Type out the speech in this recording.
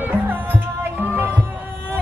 เคยมี